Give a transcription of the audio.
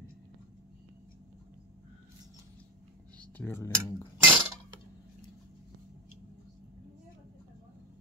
Стерлинг.